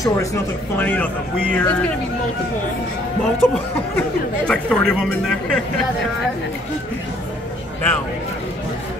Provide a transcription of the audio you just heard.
Sure, it's nothing funny, nothing weird. It's gonna be multiple. Multiple? It's like 30 of them in there. Yeah, there are. Now,